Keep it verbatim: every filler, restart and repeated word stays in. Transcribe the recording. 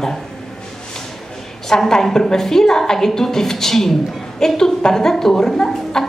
Santa in prima fila a che tutti vicini e tut per da torna a.